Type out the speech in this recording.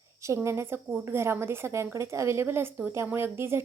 शेंगदाण्याचा कूट घरामध्ये सगळ्यांकडेच अवेलेबल असतो, त्यामुळे अगदी.